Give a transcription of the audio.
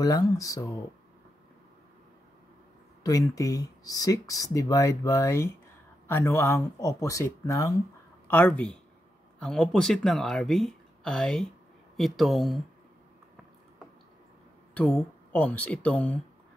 Lang. So, 26 divide by ano ang opposite ng RV? Ang opposite ng RV ay itong 2 ohms. Itong